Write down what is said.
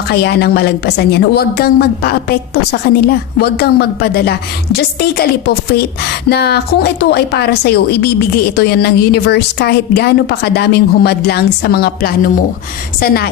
Kaya nang malagpasan yan. Huwag kang magpa-apekto sa kanila. Huwag kang magpadala. Just take a leap of faith na kung ito ay para sa'yo, ibibigay ito yan ng universe kahit gaano pa kadaming humadlang sa mga plano mo. Sa